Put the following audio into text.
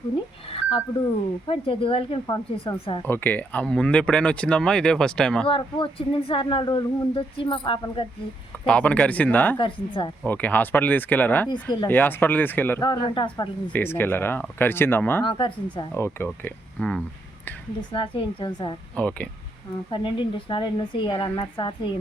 అప్పుడు పంచాయతీ వాళ్ళకి ఇన్ఫార్మ్ చేసాం సార్. ఓకే, ముందు ఎప్పుడైనా వచ్చిందమ్మా? ఇదే ఫస్ట్ టైమా? వరకు వచ్చింది సార్. 4 రోజుల ముందు వచ్చి మా పాపను కరిచి. పాపను కరిచిందా? కరిచింది sir. Okay, hospital తీసుకెళ్లారా? తీసుకెళ్ళాం. ఏ హాస్పిటల్ తీసుకెళ్లారు? Government hospital. తీసుకెళ్లారా? కరిచిందమ్మా? కరిచింది sir. Okay okay. ఇంజక్షన్లు చేయించాం సార్. ఓకే. 12 ఇంజక్షన్లు ఎన్నో చేయాలన్నారు సార్.